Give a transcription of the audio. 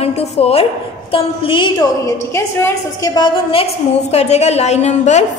1 to 4 complete हो गई है। ठीक है स्टूडेंट्स, उसके बाद वो नेक्स्ट मूव कर देगा लाइन नंबर।